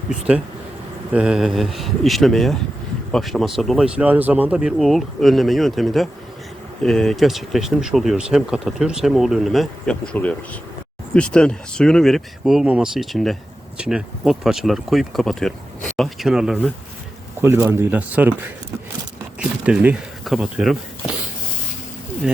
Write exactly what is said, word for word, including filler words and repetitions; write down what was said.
Üste e, işlemeye başlaması. Dolayısıyla aynı zamanda bir oğul önleme yöntemi de e, gerçekleştirmiş oluyoruz. Hem kat atıyoruz hem oğul önleme yapmış oluyoruz. Üstten suyunu verip boğulmaması için de içine ot parçaları koyup kapatıyorum. Kenarlarını koli bandıyla sarıp kilitlerini kapatıyorum.